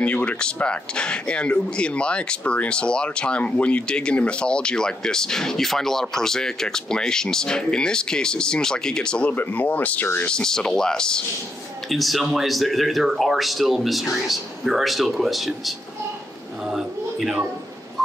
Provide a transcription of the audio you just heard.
You would expect. And in my experience, a lot of time when you dig into mythology like this, you find a lot of prosaic explanations. In this case, it seems like it gets a little bit more mysterious instead of less. In some ways, there are still mysteries. There are still questions. You know,